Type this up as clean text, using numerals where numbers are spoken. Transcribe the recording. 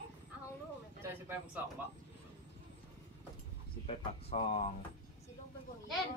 เอาห้องลูกนะ เจ้าสิไปปักสองบ่ สิไปปักซอง สิลงไปเบิ่ง เด่น